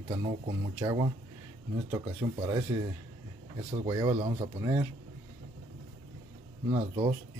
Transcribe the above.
No con mucha agua. En esta ocasión para esas guayabas le vamos a poner unas 2.